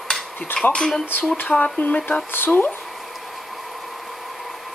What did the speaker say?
Die trockenen Zutaten mit dazu.